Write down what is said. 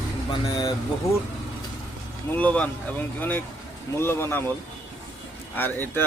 মানে বহুত মূল্যবান এবং অনেক মূল্যবান আমল। আর এটা।